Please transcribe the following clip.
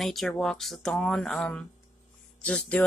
Nature Walkathon. Just do